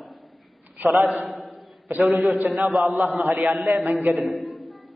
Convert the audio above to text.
ሶላት በሰው ልጆችና በአላህ መሃል ያለ መንገድ ነው።